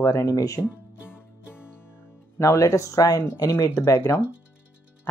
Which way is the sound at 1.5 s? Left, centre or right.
Left.